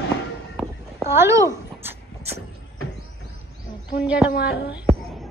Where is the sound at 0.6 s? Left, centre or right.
Centre.